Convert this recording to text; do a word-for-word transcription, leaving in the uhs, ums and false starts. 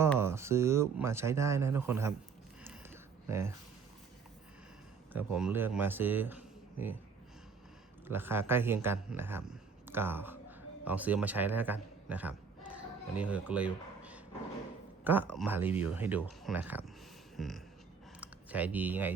ก็ซื้อมาใช้ได้นะทุกคนครับ นะ ก็ผมเลือกมาซื้อนี่ ราคาใกล้เคียงกันนะครับ ก็ ลองซื้อมาใช้แล้วกันนะครับ วันนี้ก็เลย ก็มารีวิวให้ดูนะครับ ใช้ดียังไง